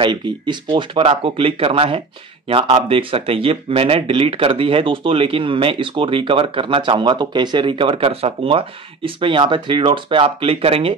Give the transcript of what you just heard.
की। इस पोस्ट पर आपको क्लिक करना है। यहाँ आप देख सकते हैं ये मैंने डिलीट कर दी है दोस्तों, लेकिन मैं इसको रिकवर करना चाहूंगा तो कैसे रिकवर कर सकूंगा। इस पे यहाँ पे 3 डॉट्स पे आप क्लिक करेंगे।